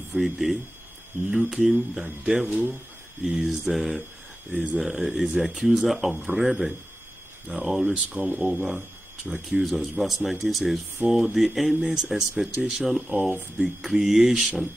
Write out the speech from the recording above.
Every day, looking that devil is the accuser of brethren that always come over to accuse us. Verse 19 says, for the earnest expectation of the creation.